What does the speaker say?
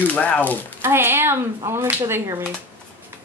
Too loud. I am. I want to make sure they hear me.